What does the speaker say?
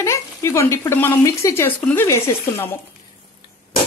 ఇగోండి ఇప్పుడు మనం మిక్సీ చేసుకున్నది వేసేస్తున్నాము.